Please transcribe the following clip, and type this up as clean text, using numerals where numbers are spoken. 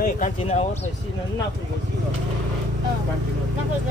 哎，赶紧的，我才洗呢，那个洗了。嗯，赶紧的。那个。